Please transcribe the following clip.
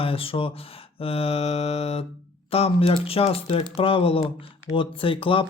Що там, як часто, як правило, от цей клапан.